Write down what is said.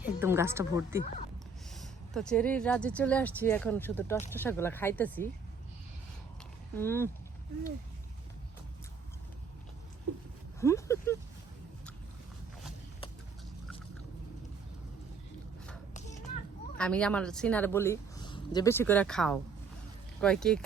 একদম গাছটা ভর্তি। তো চেরির রাজ্যে চলে আসছি, এখন শুধু টসটসাগুলো খাইতেছি। আমি আমার সিনারে বলি যে বেশি করে খাও, কয় কি।